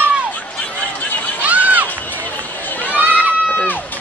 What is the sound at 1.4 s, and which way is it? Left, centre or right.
Run, right.